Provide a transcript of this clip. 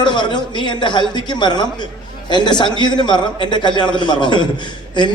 പറഞ്ഞു, നീ എന്റെ ഹൽദിക്കും വരണം, എന്റെ സംഗീതിനും വരണം, എന്റെ കല്യാണത്തിനും വരണം.